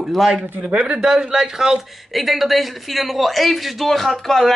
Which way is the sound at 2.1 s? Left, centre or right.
Centre.